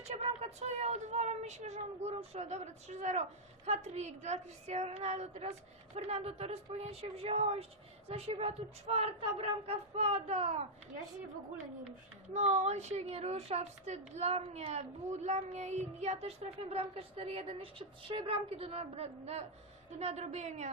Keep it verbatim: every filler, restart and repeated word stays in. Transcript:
Trzecia bramka, co ja odwalam? Myślę, że on górą strzela. Dobra, trzy zero. Hat-trick dla Cristiano Ronaldo. Teraz Fernando Torres powinien się wziąć za siebie, a tu czwarta bramka wpada. Ja się w ogóle nie ruszę. No, on się nie rusza, wstyd dla mnie, był dla mnie i ja też trafię bramkę cztery jeden, jeszcze trzy bramki do, nadbra- na, do nadrobienia.